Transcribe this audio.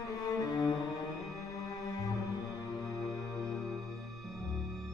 (no speech)